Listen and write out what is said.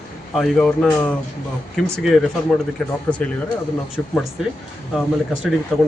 ಈಗ ಅವ್ರನ್ನ ಕಿಮ್ಸ್ಗೆ ರೆಫರ್ ಮಾಡೋದಕ್ಕೆ ಡಾಕ್ಟರ್ಸ್ ಹೇಳಿದ್ದಾರೆ. ಅದನ್ನು ನಾವು ಶಿಫ್ಟ್ ಮಾಡಿಸ್ತೀವಿ. ಆಮೇಲೆ ಕಸ್ಟಡಿಗೆ ತಗೊಂಡು.